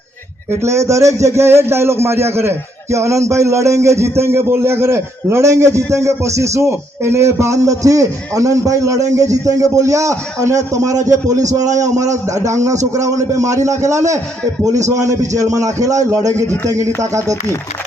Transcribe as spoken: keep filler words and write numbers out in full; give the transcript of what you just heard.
એટલે એ દરેક જગ્યાએ એ જ ડાયલોગ માર્યા કરે કે અનંતભાઈ લડેંગે જીતેંગે બોલ્યા કરે. લડેંગે જીતેંગે પછી શું, એને એ ભાન નથી. અનંતભાઈ લડેંગે જીતેંગે બોલ્યા અને તમારા જે પોલીસવાળાએ અમારા ડાંગના છોકરાઓને બે મારી નાખેલા ને, એ પોલીસવાળાને બી જેલમાં નાખેલા. લડેંગે જીતેંગેની તાકાત હતી.